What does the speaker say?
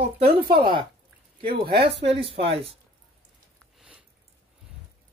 Faltando falar, que o resto eles faz.